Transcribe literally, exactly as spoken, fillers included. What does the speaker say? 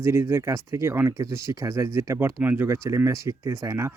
হাজিদের কাছ থেকে অনেক কিছু শেখা যায়, যেটা বর্তমান যুগের ছেলেমেয়েরা শিখতে চায় না।